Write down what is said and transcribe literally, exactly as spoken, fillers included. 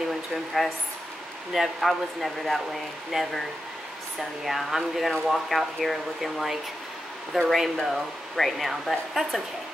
Anyone to impress. Never, I was never that way, never. So yeah, I'm gonna walk out here looking like the rainbow right now, but that's okay.